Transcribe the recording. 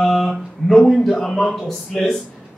Knowing the amount of stress.